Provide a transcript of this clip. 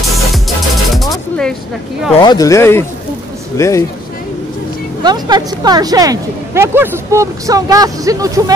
Posso ler isso daqui, ó? Pode, lê aí. Lê aí. Vamos participar, gente. Recursos públicos são gastos inutilmente.